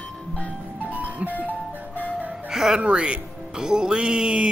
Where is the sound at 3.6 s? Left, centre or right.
Centre.